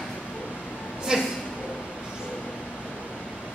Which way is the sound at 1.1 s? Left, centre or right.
Centre.